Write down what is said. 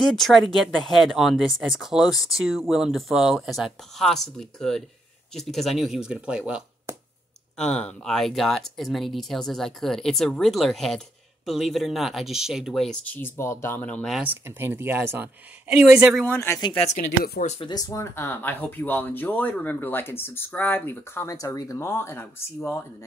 Did try to get the head on this as close to Willem Dafoe as I possibly could, just because I knew he was going to play it well. I got as many details as I could. It's a Riddler head, believe it or not. I just shaved away his cheeseball domino mask and painted the eyes on. Anyways, everyone, I think that's going to do it for us for this one. I hope you all enjoyed. Remember to like and subscribe, leave a comment. I read them all, and I will see you all in the next